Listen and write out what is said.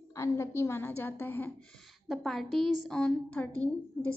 Unlucky माना जाता है। The party is on 13।